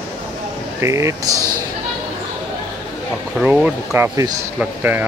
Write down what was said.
Dates, अखरोट काफ़ी लगता है।